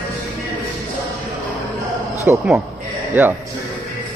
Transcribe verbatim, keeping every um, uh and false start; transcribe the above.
Let's go, come on. Yeah.